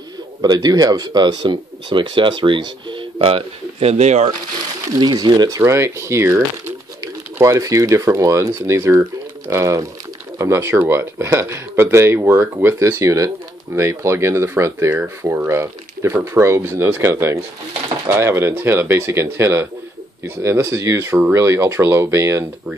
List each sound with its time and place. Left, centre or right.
0.4 s speech: right
4.9 s speech: right
5.6 s speech: right